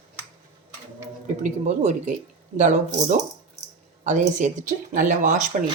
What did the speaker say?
இப்படி பிடிக்கும்போது ஒரு கை இந்த அளவு போதும். அதையும் சேர்த்துட்டு நல்லா வாஷ் பண்ணி.